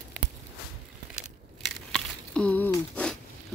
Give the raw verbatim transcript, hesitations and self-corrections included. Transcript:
Mm.